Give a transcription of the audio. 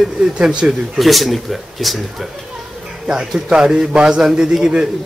Temsil ediyor. Kesinlikle, kesinlikle. Yani Türk tarihi bazen dediği gibi.